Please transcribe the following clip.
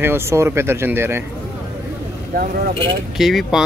और 100 रुपये दर्जन दे रहे हैं। कीवी।